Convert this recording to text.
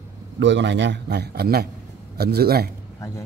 Đuôi con này nha, này, ấn này, ấn giữ này.